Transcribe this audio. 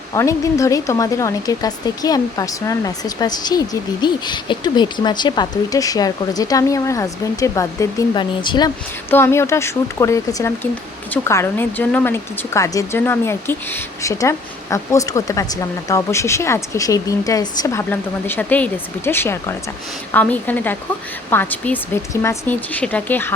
অনেক দিন ধরেই তোমাদের অনেকের কাছ থেকে আমি পার্সোনাল মেসেজ পাচ্ছি যে দিদি একটু ভেটকি মাছের পাতুরিটা শেয়ার করো, যেটা আমি আমার হাজব্যান্ডের বার্থডের দিন বানিয়েছিলাম। তো আমি ওটা শ্যুট করে রেখেছিলাম, কিন্তু কিছু কারণের জন্য, মানে কিছু কাজের জন্য আমি আর কি সেটা পোস্ট করতে পারছিলাম না। তো অবশেষে আজকে সেই দিনটা এসছে, ভাবলাম তোমাদের সাথে এই রেসিপিটা শেয়ার করা যাক। আমি এখানে দেখো 5 পিস ভেটকি মাছ নিয়েছি, সেটাকে